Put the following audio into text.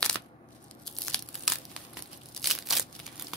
(no speech)